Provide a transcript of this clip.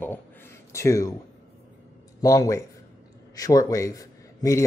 To long wave, short wave, medium.